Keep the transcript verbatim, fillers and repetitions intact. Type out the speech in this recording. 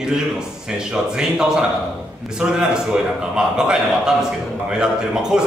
イルジムの選手は全員倒さなあかんなと。でそれでなんかすごいなんかまあ若いのもあったんですけど、まあ、目立ってる、まあ、小